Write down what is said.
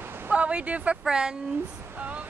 What we do for friends. Oh.